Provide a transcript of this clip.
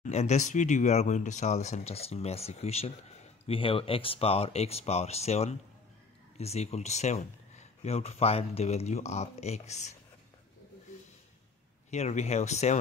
In this video we are going to solve this interesting math equation. We have x power x power 7 is equal to 7. We have to find the value of x. Here we have 7.